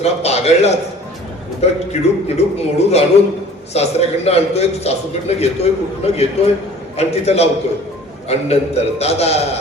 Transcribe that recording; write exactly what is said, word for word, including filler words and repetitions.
पागळलाच कुठं किडूक किडूक मोडून आणून सासऱ्याकडनं आणतोय, सासूकडनं घेतोय, कुठनं घेतोय आणि तिथं लावतोय. आणि नंतर दादा.